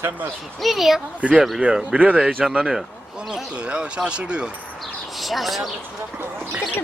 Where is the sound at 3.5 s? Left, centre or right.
Right.